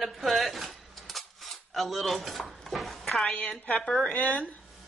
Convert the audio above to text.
I'm going to put a little cayenne pepper in.